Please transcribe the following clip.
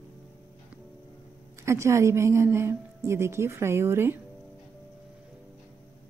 अचारी बैंगन है, ये देखिए फ्राई हो रहे हैं।